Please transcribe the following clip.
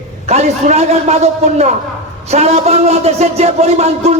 খালি চুনারুঘাট মাধবপুর না, সারা বাংলাদেশের যে পরিমাণ।